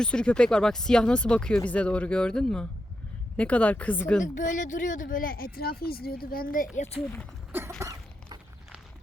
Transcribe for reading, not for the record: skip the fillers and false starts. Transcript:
Bir sürü köpek var. Bak siyah nasıl bakıyor bize doğru, gördün mü? Ne kadar kızgın. Fındık böyle duruyordu, böyle etrafı izliyordu. Ben de yatıyordum.